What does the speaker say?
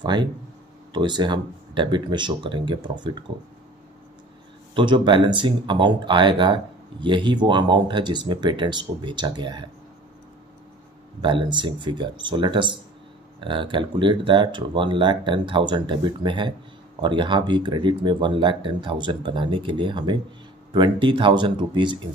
Fine, तो इसे हम डेबिट में शो करेंगे प्रॉफिट को। तो जो बैलेंसिंग अमाउंट आएगा यही वो अमाउंट है जिसमें पेटेंट्स को बेचा गया है, balancing figure. So let us calculate that. 1,10,000 debit में है और यहाँ भी क्रेडिट में 1,10,000 बनाने के लिए हमें 20,000 रुपीज़।